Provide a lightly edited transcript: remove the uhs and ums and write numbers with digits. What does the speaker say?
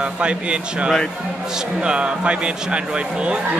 5-inch Android phone.